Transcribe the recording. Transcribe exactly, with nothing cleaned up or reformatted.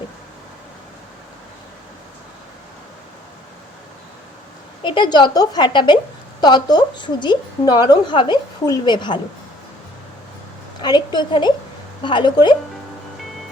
এটা যত ফেটাবেন তত সুজি নরম হবে, ফুলবে ভালো। আর একটু এখানে ভালো করে।